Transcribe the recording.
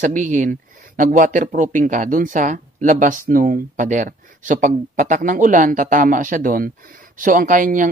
Sabihin, nag-waterproofing ka dun sa labas ng pader. So pag patak ng ulan, tatama siya dun. So ang kaya niyang